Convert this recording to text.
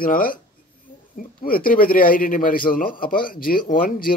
இதனால் 3 by 3 identity matrix எழுதணும். அப்போ 1 0.